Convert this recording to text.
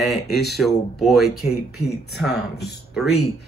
And it's your boy KP times 3.